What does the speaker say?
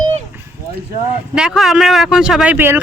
দেখো আমরা এখন সবাই বেল।